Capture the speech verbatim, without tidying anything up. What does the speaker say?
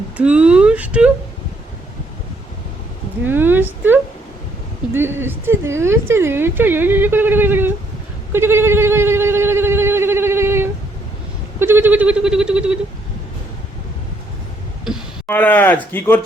দুষ্টু দুষ্টু দুষ্টু দুষ্টু দুষ্টু। মহারাজ কি করছে?